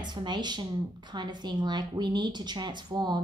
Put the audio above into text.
Transformation kind of thing, like we need to transform.